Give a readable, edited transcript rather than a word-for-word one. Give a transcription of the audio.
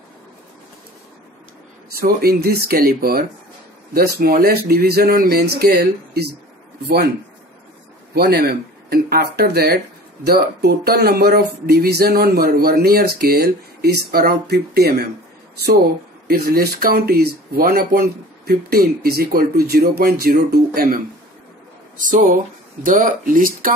So in this caliper, the smallest division on main scale is 1 mm, and after that the total number of division on vernier scale is around 50 mm. So its least count is 1 upon 15 is equal to 0.02 mm. So the least count